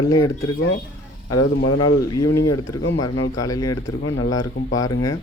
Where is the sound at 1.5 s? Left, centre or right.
Left.